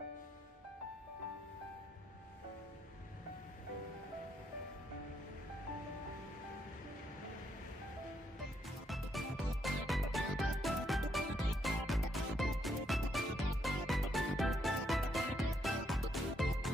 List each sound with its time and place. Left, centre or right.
8.8 s music: centre